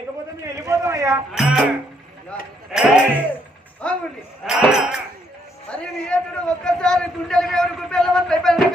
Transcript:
లేకపోతే మేము వెళ్ళిపోతాం అయ్యా. ఆగుండి. మరి ఏటుడు ఒక్కసారి గుండెలు వేరుకు బెల్లమని.